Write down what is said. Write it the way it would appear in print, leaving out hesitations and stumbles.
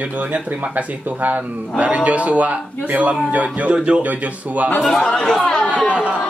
Judulnya Terima Kasih Tuhan dari Joshua, film Jojo Joshua. Suara Joshua.